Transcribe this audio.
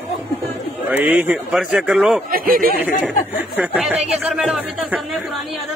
भाई purse check कर लो। देखिए सर मैडम, अभी तक सर ने पुरानी आदत।